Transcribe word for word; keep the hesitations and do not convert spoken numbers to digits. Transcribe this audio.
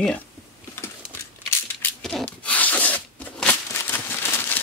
Here.